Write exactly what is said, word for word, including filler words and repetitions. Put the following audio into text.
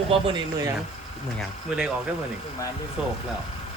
บ่มื้อนี้มือหยัง มือหยัง มือเลขออกได้อมื้อนี้โศกแล้ว